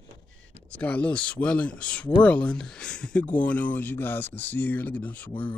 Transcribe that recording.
It's got a little swirling going on, as you guys can see here. Look at them swirls.